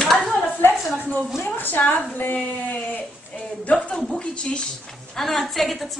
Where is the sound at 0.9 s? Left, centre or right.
Left.